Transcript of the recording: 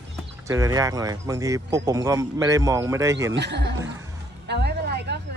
เจอกันยากหน่อย บางทีพวกผมก็ไม่ได้มองไม่ได้เห็น แต่ไม่เป็นไรก็คือ